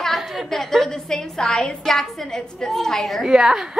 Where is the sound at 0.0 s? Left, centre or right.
Centre.